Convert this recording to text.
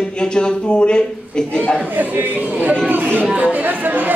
28 de octubre, 25.